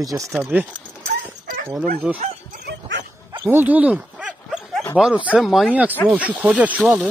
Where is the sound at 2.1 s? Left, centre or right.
Centre.